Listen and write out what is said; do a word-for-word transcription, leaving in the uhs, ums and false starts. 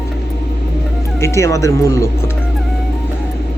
এটি আমাদের মূল লক্ষ্য থাকে।